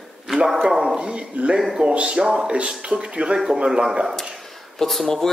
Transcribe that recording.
Lacan dit: l'inconscient est structuré comme un langage.